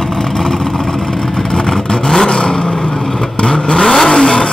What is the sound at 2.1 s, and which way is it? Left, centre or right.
Vehicle, left.